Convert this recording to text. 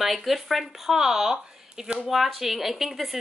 My good friend Paul, if you're watching, I think this